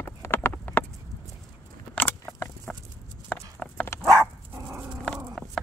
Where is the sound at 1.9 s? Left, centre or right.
Left.